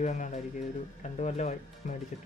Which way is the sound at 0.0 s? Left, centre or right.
Left.